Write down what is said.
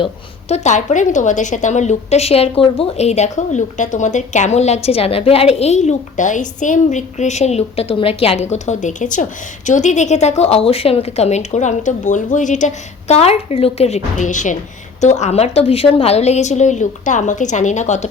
তো তারপরে আমি তোমাদের সাথে আমার লুকটা শেয়ার করব। এই দেখো লুকটা তোমাদের কেমন লাগছে জানাবে। আর এই লুকটা, এই সেম রিক্রিয়েশন লুকটা তোমরা কি আগে কোথাও দেখেছো? যদি দেখে থাকো অবশ্যই আমাকে কমেন্ট করো। আমি তো বলবোই যেটা কার লুকের রিক্রিয়েশন। তো আমার তো ভীষণ ভালো লেগেছিলো এই লুকটা। আমাকে জানি না কত।